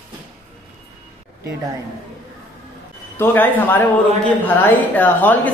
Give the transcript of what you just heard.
Tea time. तो guys हमारे वो रूम की भराई हॉल की।